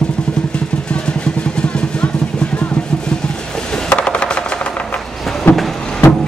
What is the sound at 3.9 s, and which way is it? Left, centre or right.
Machine gun, left.